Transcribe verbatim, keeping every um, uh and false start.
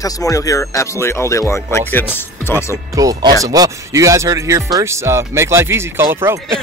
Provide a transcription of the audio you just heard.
Testimonial here, absolutely all day long. Like, Awesome. it's, it's awesome. Cool. Awesome. Yeah. Well, you guys heard it here first. Uh, make life easy. Call a pro.